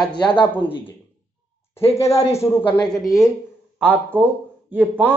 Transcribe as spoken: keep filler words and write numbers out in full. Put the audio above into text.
ज़्यादा पूंजी के ठेकेदारी शुरू करने के लिए आपको ये पांच।